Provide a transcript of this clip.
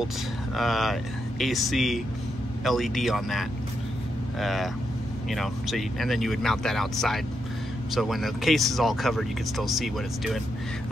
AC LED on that, you know, so and then you would mount that outside, so when the case is all covered, you can still see what it's doing.